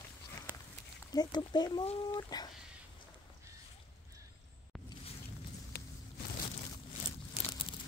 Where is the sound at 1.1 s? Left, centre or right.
Centre.